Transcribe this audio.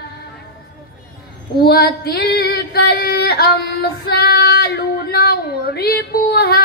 وتلك الأمثال نضربها.